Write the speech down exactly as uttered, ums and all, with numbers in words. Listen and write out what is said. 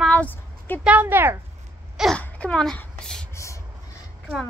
Miles, get down there. Ugh, come on. Come on.